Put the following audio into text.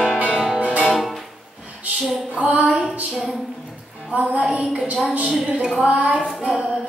10块钱换来一个暂时的快乐。